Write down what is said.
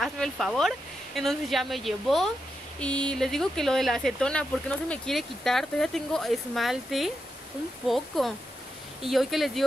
Hazme el favor. Entonces ya me llevó. Y les digo que lo de la acetona, porque no se me quiere quitar. Todavía tengo esmalte un poco. Y hoy que les digo